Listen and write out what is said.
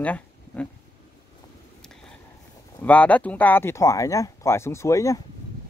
Nhá. Và đất chúng ta thì thoải nhá, thoải xuống suối nhá.